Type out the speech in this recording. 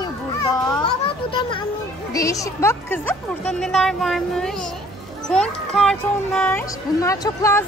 Burada. Baba bu da mama. Değişik bak kızım, burada neler varmış. Fonki kartonlar. Bunlar çok lazım.